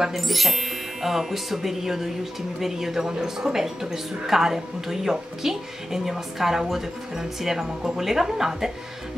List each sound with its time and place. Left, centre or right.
0.0 s a woman's voice: centre